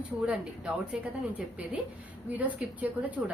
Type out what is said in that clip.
చూడండి. డౌట్సే కదా నేను చెప్పేది, వీడియో స్కిప్ చేయకుండా చూడండి.